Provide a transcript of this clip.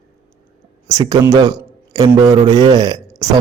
சிக்கந்தர் என்பவருடைய.